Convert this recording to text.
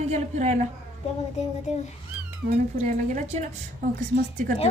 गेला फिरायला. ते बघा, ते बघा, ते बघा. म्हणून फिरायला गेला. चिनू, अहो, कसं मस्ती करते.